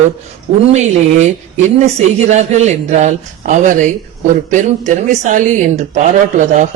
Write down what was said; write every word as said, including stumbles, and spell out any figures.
உண்மையிலேயே என்ன செய்கிறார்கள் என்றால், அவரை ஒரு பெரும் திறமைசாலி என்று பாராட்டுவதாக.